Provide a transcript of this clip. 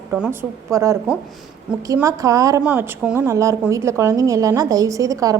சாப்பிட்டோன்னா சூப்பராக இருக்கும். முக்கியமாக காரமாக வச்சுக்கோங்க, நல்லாயிருக்கும். வீட்டில் குழந்தைங்க இல்லைன்னா தயவுசெய்து காரம்.